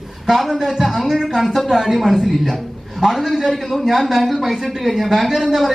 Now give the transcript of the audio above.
കാരണം എന്താ വെച്ചാൽ അങ്ങനെ ഒരു കൺസെപ്റ്റ് ആരുടെയും മനസ്സിലില്ല. ആളുകൾ വിചാരിക്കുന്നു ഞാൻ ബാങ്കിൽ പൈസ ഇട്ട് കഴിഞ്ഞാൽ ബാങ്കുകാർ എന്താ പറയുക?